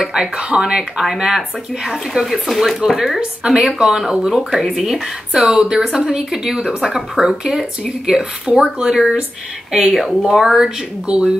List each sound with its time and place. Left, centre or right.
0.1 s speech: centre
1.0 s speech: centre
3.4 s speech: centre
4.3 s speech: centre
5.3 s speech: centre
9.9 s speech: centre
11.1 s speech: right